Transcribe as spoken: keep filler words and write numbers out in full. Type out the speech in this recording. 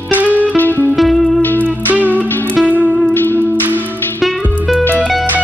(no speech)